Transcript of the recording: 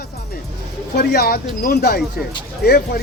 સામે ફરિયાદ નોંધાઈ છે. એ ફરિયાદ.